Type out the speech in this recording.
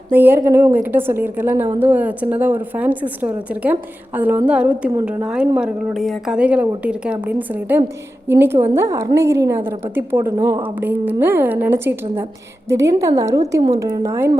நான் ஏற்கனவே உங்ககிட்ட சொல்லியிருக்கேன்ல, நான் வந்து சின்னதாக ஒரு ஃபேன்சி ஸ்டோர் வச்சுருக்கேன். அதில் வந்து 63 நாயன்மார்களுடைய கதைகளை ஒட்டியிருக்கேன் அப்படின்னு சொல்லிட்டு இன்றைக்கி வந்து அருணகிரிநாதரை பற்றி போடணும் அப்படின்னு நினச்சிட்டு இருந்தேன். திடீர்னு அந்த 63 நாயன்மார்.